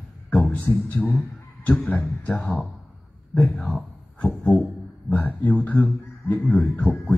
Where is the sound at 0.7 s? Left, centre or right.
Left.